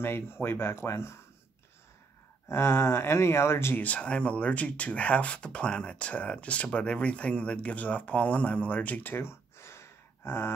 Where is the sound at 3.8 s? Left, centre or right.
Centre.